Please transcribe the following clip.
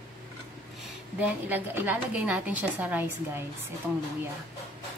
Then, ilalagay natin siya sa rice, guys. Itong luya.